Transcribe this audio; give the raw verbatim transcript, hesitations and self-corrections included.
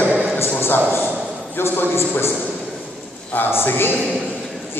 Esforzarnos. Yo estoy dispuesto a seguir.